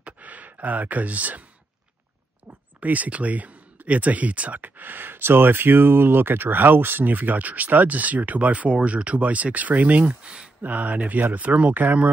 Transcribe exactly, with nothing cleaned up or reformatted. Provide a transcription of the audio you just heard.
because uh, basically it's a heat suck. So if you look at your house and if you got your studs, your two by fours or two by six framing, uh, and if you had a thermal camera,